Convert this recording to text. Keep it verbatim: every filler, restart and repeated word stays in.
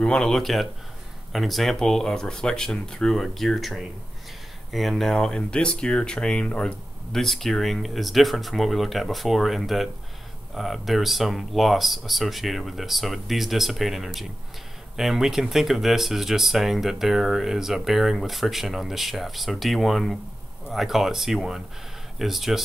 We want to look at an example of reflection through a gear train. And now in this gear train, or this gearing is different from what we looked at before in that uh, there's some loss associated with this. So these dissipate energy. And we can think of this as just saying that there is a bearing with friction on this shaft. So D one, I call it C one, is just